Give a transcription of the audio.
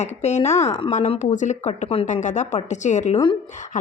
లేకపోయినా మనం పూజలకు కట్టుకుంటాం కదా పట్టు చీరలు.